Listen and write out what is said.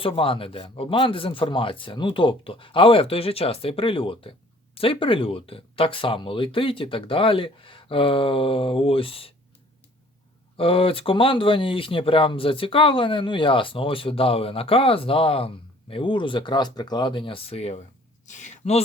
Обман іде. Обман, дезінформація. Ну тобто, але в той же час це й прильоти. Це й прильоти. Так само летить і так далі. Ось. Командування їхнє прям зацікавлене, ну ясно, ось видали наказ, да, і Урус якраз прикладення сили. Ну,